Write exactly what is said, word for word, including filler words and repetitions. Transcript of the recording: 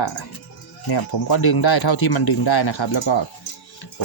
เนี่ยผมก็ดึงได้เท่าที่มันดึงได้นะครับ แล้วก็